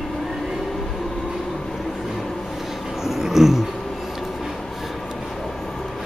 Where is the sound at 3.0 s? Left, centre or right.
Centre.